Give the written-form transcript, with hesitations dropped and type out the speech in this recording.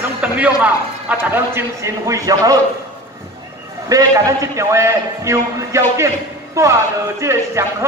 拢长养啊，啊，大家拢精神非常好。欲共咱这场的游景带落这个上好。